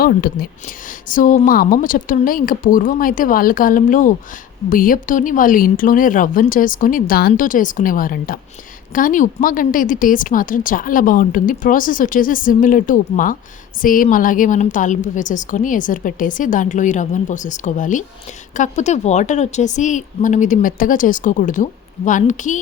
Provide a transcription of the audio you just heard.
ఉంటుంది. సో మా అమ్మమ్మ చెప్తుండే, ఇంకా పూర్వం అయితే వాళ్ళ కాలంలో బియ్యంతోని వాళ్ళు ఇంట్లోనే రవ్వను చేసుకొని దాంతో చేసుకునేవారంట. కానీ ఉప్మా కంటే ఇది టేస్ట్ మాత్రం చాలా బాగుంటుంది. ప్రాసెస్ వచ్చేసి similar to upma, same అలాగే మనం తాలింపు వేసేసుకొని ఎసరు పెట్టేసి దాంట్లో ఈ రవ్వను పోసేసుకోవాలి. కాకపోతే వాటర్ వచ్చేసి మనం ఇది మెత్తగా చేసుకోకూడదు. 1కి.